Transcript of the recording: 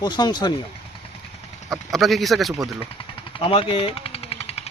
প্রশংসনীয়। আপনাকে কিসের কাছে উপহার দিল? আমাকে।